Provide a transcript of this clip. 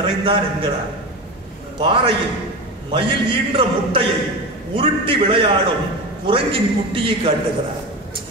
நிறைந்தான் என்கிறார். பாறையில் மயில் ஈன்ற முட்டையை உருட்டி விளையாடும் குரங்கின் குட்டியை காட்டுகிறார்.